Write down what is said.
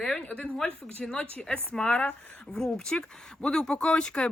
Один гольфик жіночий Есмара в рубчик. Буде упаковочка.